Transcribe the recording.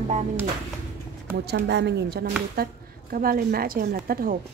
130.000, 130.000 cho 5 đôi tất. Các bác lên mã cho em là tất hộp.